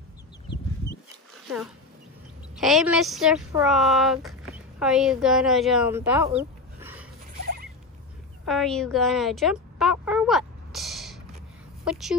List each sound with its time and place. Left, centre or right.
2.5 s a woman's voice: centre
7.4 s rodents: right
8.5 s a sound: centre
11.8 s speech: centre